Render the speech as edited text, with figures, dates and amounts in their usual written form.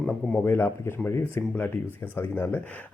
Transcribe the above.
നമുക്ക് mobile application വഴി സിമ്പിളായിട്ട് യൂസ് ചെയ്യാൻ സാധിക്കുന്നതാണ്.